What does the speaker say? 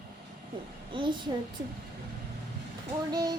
নিচে হচ্ছে পড়ে।